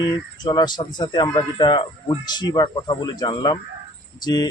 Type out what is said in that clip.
চলার সাথে সাথে আমরা যেটা বুঝছি বা কথা বলে জানলাম যে।